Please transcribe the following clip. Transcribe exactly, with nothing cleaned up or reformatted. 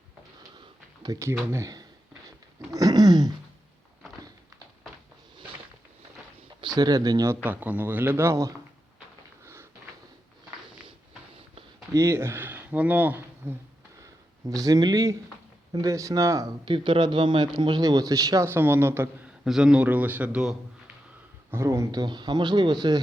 Такі вони. Всередині отак воно виглядало. І воно в землі десь на півтора-два метри. Можливо, це з часом воно так занурилося до ґрунту. А можливо, це.